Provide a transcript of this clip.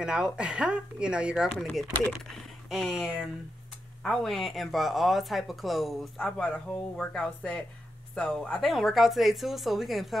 Out, you know, your girlfriend to get thick. And I went and bought all type of clothes. I bought a whole workout set. So I think I'm gonna work out today too, so we can put